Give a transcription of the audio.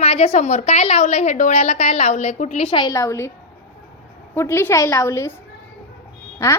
माझ्यासमोर काय लावलंय हे डोळ्याला? काय लावलंय? कुठली शाई लावली? कुठली शाई लावलीस? हा.